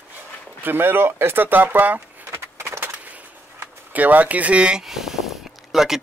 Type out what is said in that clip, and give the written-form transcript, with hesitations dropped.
Primero, esta tapa que va aquí, sí, la quitamos.